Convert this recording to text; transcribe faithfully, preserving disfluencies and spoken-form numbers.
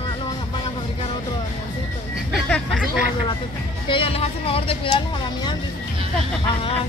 Lo van a, van a fabricar otro Damiancito. Así como el de la teta. Que ella les hace favor de cuidarlos a Damián, dice. Ajá.